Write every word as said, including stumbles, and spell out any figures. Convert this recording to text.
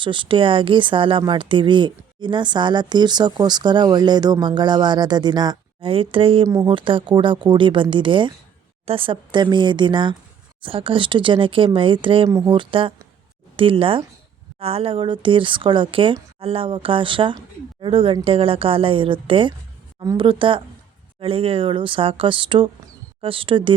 ಸೃಷ್ಟಿಯಾಗಿ ಸಾಲ ಮಾಡ್ತೀವಿ. ದಿನ ಸಾಲ ತೀರ್ಸೋಕ್ಕೋಸ್ಕರ ಒಳ್ಳೆಯದು ಮಂಗಳವಾರದ ದಿನ. ಮೈತ್ರೇಯಿ ಮುಹೂರ್ತ ಕೂಡ ಕೂಡಿ ಬಂದಿದೆ. ರಥಸಪ್ತಮಿಯ ದಿನ ಸಾಕಷ್ಟು ಜನಕ್ಕೆ ಮೈತ್ರೇಯಿ ಮುಹೂರ್ತ ಗೊತ್ತಿಲ್ಲ. ಸಾಲಗಳು ತೀರಿಸ್ಕೊಳ್ಳೋಕೆ ಕಾಲಾವಕಾಶ ಎರಡು ಗಂಟೆಗಳ ಕಾಲ ಇರುತ್ತೆ. ಅಮೃತ ಗಳಿಗೆಗಳು ಸಾಕಷ್ಟು ಸಾಕಷ್ಟು ದಿನ.